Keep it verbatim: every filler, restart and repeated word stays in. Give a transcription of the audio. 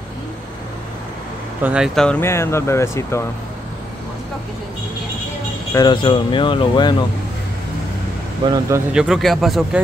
Entonces ahí está durmiendo el bebecito, ¿eh? Pero se durmió, lo bueno. Bueno, entonces yo creo que ya pasó, ¿qué?